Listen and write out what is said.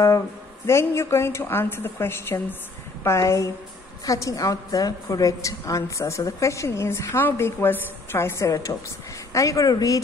Then you're going to answer the questions by cutting out the correct answer. So the question is, how big was Triceratops? Now you're going to read.